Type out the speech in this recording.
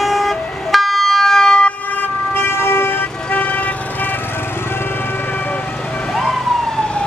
(no speech)